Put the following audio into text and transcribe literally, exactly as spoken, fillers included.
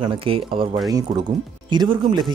കണക്കെ അവർ വഴങ്ങിക്കൊടുക്കും. ഇരുവർക്കും ലഭിക്കുന്ന.